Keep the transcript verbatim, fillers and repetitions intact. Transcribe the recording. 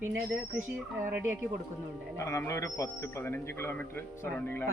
പിന്നെ ഇത് കൃഷി റെഡിയാക്കി കൊടുക്കുന്നുണ്ട് അല്ലേ? ആ, നമ്മളൊരു പത്ത് പതിനഞ്ച് കിലോമീറ്റർ സറൗണ്ടിങ്ങിലാണ്.